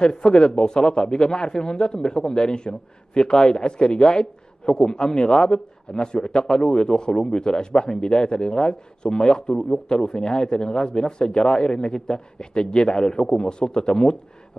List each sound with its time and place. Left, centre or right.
0.0 s a man's voice: left